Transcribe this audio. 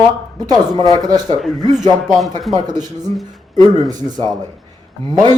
Bu tarz durumlar arkadaşlar, o 100 can puanı takım arkadaşınızın ölmemesini sağlayın. Mayın.